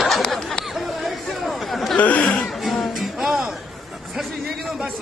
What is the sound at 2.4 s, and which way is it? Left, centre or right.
Music, centre.